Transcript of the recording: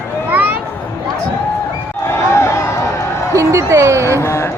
হিন্দিতে।